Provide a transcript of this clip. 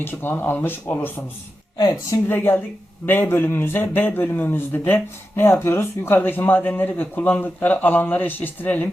2 puan almış olursunuz. Evet, şimdi de geldik B bölümümüze. B bölümümüzde de ne yapıyoruz? Yukarıdaki madenleri ve kullandıkları alanları eşleştirelim.